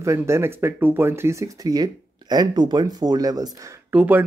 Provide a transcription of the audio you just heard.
And then expect 2.36, 38 and 2.4 levels. 2.